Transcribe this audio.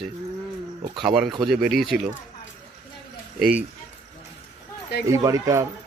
ও খাবারের খোঁজে বেরিয়েছিল। এই বাড়িটার।